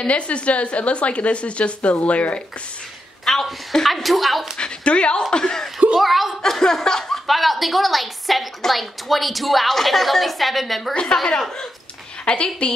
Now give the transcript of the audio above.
And this is just, it looks like this is just the lyrics. Out. I'm 2 out. 3 out. 4 out. 5 out. They go to like 7, like 22 out, and there's only 7 members. I don't. I think